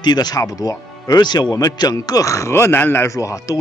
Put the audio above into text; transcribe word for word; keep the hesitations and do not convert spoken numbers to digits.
滴的差不多，而且我们整个河南来说哈，都。